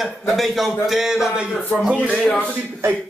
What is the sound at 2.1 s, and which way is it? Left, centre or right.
Speech, centre.